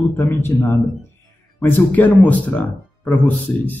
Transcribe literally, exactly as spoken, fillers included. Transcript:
Absolutamente nada. Mas eu quero mostrar para vocês.